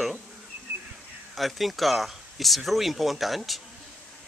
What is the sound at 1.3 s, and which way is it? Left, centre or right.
Speech, centre.